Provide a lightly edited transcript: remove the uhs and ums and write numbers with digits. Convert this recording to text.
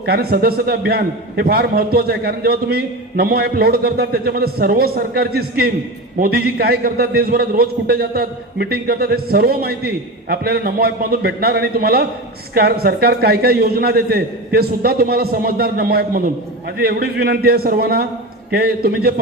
कारण सदस्यता अभियान हे फार महत्त्वाचं आहे, कारण जेव्हा तुम्ही नमो ॲप लोड करता, त्याच्यामध्ये सर्व सरकारची स्कीम, मोदीजी काय करतात देशभरात, रोज कुठे जातात, मिटिंग करतात, हे सर्व माहिती आपल्याला नमो ॲपमधून भेटणार आणि तुम्हाला सरकार काय काय योजना देते ते सुद्धा तुम्हाला समजणार नमो ॲपमधून. माझी एवढीच विनंती आहे सर्वांना की तुम्ही जे